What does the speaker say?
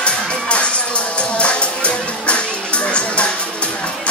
I just wanna tell you, 'cause I want you to know.